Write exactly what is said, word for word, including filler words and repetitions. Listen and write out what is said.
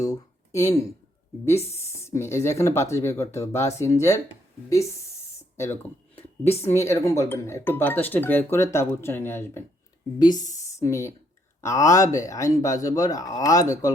In বিসমি, এই যে এখানে বাতাস বের করতে হবে, বা সিনজের বিস, এরকম বিসমি এরকম বলবেন না, একটু বাতাসটা বের করে তা উচ্চারণে নিয়ে আসবেন। বিসমি আবে, আইন বাজবর আবে।